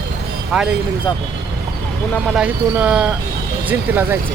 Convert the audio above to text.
आले की लगेच जातो. पुन्हा मला इथून जिंतीला जायचं.